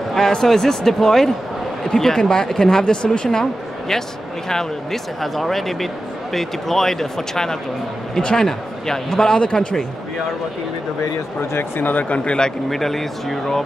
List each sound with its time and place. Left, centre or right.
0.1 s a man's voice: centre
4.5 s a man's voice: centre
11.5 s speech: left
12.3 s a man's voice: centre